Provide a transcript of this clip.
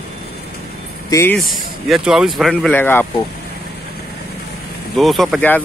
23 या 24 फ्रंट मिलेगा आपको। 250।